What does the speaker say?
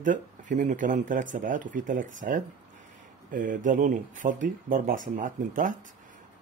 في منه كمان 3 سبعات وفي 3 تسعات. ده لونه فضي بأربع سماعات من تحت.